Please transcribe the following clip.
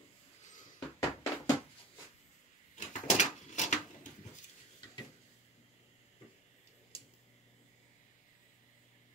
(no speech)